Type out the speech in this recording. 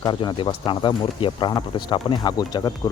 ಮಲ್ಲಿಕಾರ್ಜುನ ದೇವಸ್ಥಾನದ ಮೂರ್ತಿಯ ಪ್ರಾಣ ಪ್ರತಿಷ್ಠಾಪನೆ ಹಾಗೂ ಜಗದ್ಗುರು.